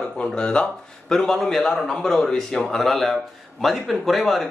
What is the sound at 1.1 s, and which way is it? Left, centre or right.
Speech, centre.